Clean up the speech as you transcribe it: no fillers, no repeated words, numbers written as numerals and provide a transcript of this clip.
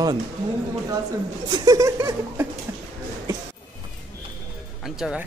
ಅಂಚ.